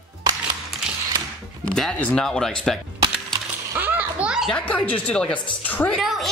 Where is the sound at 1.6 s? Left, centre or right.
Centre.